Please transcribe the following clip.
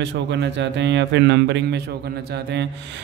Show करना चाहते हैं या फिर नंबरिंग में शो करना चाहते हैं।